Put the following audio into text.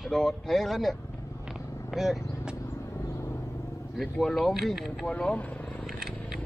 กระโดดเทแล้วเนี่ย นี่ อย่าไปกลัวล้มวิ่งอย่าไปกลัวล้ม